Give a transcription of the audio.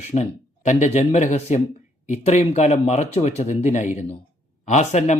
കൃഷ്ണൻ തന്റെ ജന്മരഹസ്യം ഇത്രയും കാലം മറച്ചുവെച്ചതെന്തിനായിരുന്നു? ആസന്നം.